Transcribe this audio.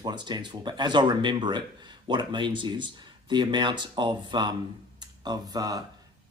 What it stands for, but as I remember it, what it means is the amount of